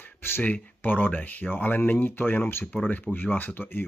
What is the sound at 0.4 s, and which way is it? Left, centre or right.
Speech, left.